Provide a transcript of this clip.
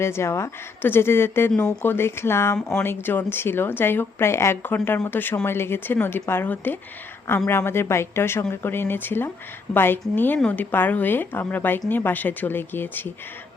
যাওয়া। তো যেতে যেতে নৌকো দেখলাম, অনেকজন ছিল। যাই হোক, প্রায় 1 ঘন্টার মতো সময় লেগেছে নদী পার হতে। আমরা আমাদের বাইকটাও সঙ্গে করে এনেছিলাম। বাইক নিয়ে নদী পার হয়ে আমরা বাইক নিয়ে বাসায় চলে গিয়েছি।